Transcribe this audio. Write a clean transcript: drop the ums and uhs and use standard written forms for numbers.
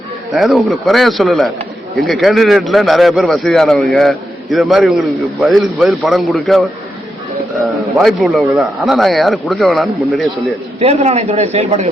நான் எதுவும் உங்களுக்கு குறைய சொல்லல. எங்க கேண்டிடேட்ல நிறைய பேர் வசதியானவங்க, இதை மாதிரி உங்களுக்கு பதிலுக்கு பதில் பணம் கொடுக்க வாய்ப்பு உள்ளவங்க தான். ஆனா நாங்க யாரும் கொடுக்க வேணாம்னு முன்னாடியே சொல்லியாச்சு. தேர்தல் ஆணையத்துடைய செயல்பாடுகள்.